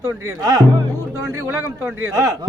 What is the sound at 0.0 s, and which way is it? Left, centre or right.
Speech, right.